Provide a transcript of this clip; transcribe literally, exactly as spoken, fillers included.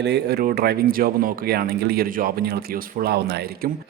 ഒരു driving job നോക്കുകയാണെങ്കിൽ ഈ ഒരു ജോബ് നിങ്ങൾക്ക് യൂസ്ഫുൾ ആവുന്നതായിരിക്കും.